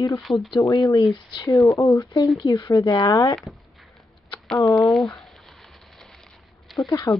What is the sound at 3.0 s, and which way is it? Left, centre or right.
Speech, left.